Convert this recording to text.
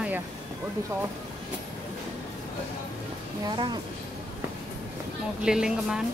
Ya? Waduh, soal. Ini orang mau keliling kemana?